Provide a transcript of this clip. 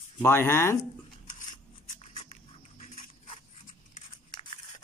By hand.